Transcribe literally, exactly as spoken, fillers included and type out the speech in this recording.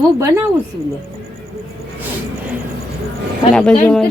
હું બનાવું છું લે. અને આ બાજુ અમારે.